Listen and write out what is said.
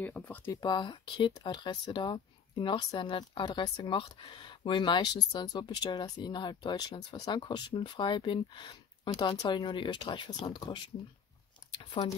Einfach die Paketadresse da, die Nachsendeadresse gemacht, wo ich meistens dann so bestelle, dass ich innerhalb Deutschlands versandkostenfrei bin und dann zahle ich nur die Österreich-Versandkosten von.